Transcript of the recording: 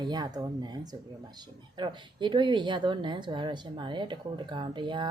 မရသောနာမ်ဆိုပြီးတော့မှရှိမယ်။အဲ့တော့ရေတွက်၍ရသောနာမ်ဆိုတာတော့ရှင်းပါတယ်။တခုတကောင်တရား။